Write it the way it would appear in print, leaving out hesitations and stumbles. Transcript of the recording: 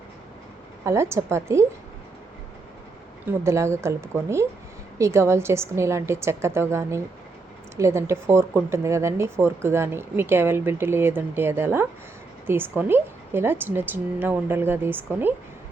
అలా చపాతీ ముద్దలాగా కలుపుకొని ఈ గవ్వలు చేసుకుని ఇలాంటి చెక్కతో కానీ లేదంటే ఫోర్క్ ఉంటుంది కదండి, ఫోర్క్ కానీ మీకు అవైలబిలిటీలో ఏది ఉంటే అది అలా తీసుకొని ఇలా చిన్న చిన్న ఉండలుగా తీసుకొని.